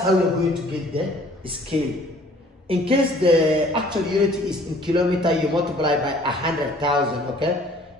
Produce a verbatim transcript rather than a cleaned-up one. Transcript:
How you're going to get the scale. In case the actual unit is in kilometer, you multiply by a hundred thousand, okay?